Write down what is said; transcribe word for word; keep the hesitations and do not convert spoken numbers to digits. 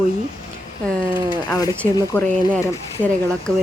പോയി. അവിടെ ചെന്ന് കുറേ നേരം തിരകളൊക്കെ.